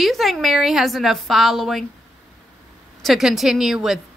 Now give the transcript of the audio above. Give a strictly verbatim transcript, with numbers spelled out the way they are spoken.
You think Mary has enough following to continue with